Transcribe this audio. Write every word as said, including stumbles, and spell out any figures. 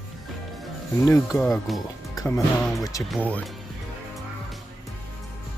A new gargoyle coming home with your boy.